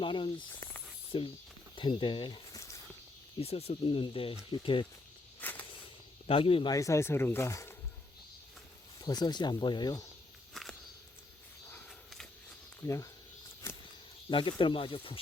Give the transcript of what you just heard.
많았을 텐데 있었었는데 이렇게 낙엽이 많이 쌓여서 그런가 버섯이 안 보여요. 그냥 낙엽들마저 푹.